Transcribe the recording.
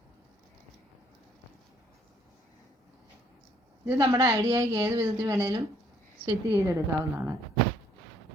ഇത് നമ്മുടെ ഐഡിയയ്ക്ക് ഏത് വിധത്തിൽ വേണേലും സെറ്റ് ചെയ്തെടുക്കാവുന്നതാണ്.